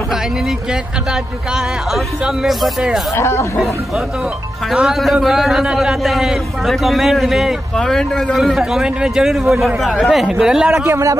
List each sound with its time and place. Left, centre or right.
1.5 s a man's voice: centre
3.2 s speech: left
4.7 s a man's voice: centre
7.7 s a man's voice: centre
10.7 s speech: right